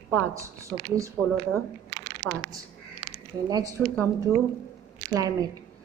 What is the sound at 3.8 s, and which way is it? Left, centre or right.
Speech, centre.